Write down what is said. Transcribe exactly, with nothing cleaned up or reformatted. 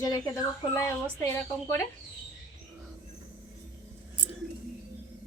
রেখে দেবো খোলা অবস্থায় এরকম করে।